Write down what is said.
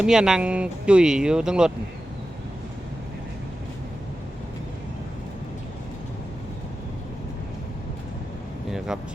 เมียนั่งจุ้ยอยู่ทั้งรถ นี่นะครับ